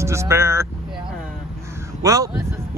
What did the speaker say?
Despair. Yeah. Well,